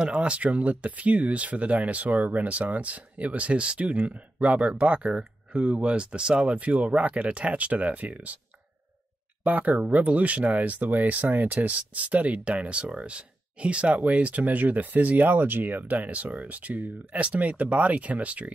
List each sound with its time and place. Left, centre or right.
0.0 s speech: right
9.4 s speech: right